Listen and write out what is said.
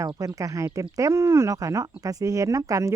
เพิ่นก็ให้เต็มๆเนาะค่ะเนาะก็สิเห็นน้ำกัน